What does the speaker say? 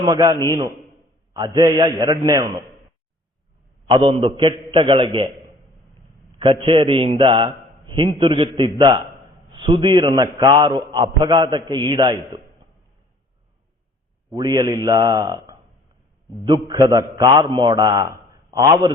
ಮಗ ನೀನು, ಅಜೇಯ ಎರಡನೇವನು. ಅದೊಂದು ಕೆಟ್ಟ ಗಳಿಗೆ. ಕಚೇರಿಯಿಂದ ಹಿಂತಿರುಗುತ್ತಿದ್ದ ಸುಧೀರನ ಕಾರು ಅಪಘಾತಕ್ಕೆ ಈಡಾಯಿತು. ಉಳಿಯಲಿಲ್ಲ. ದುಃಖದ ಕಾರ್ಮೋಡ ಆವರಿಸಿತು.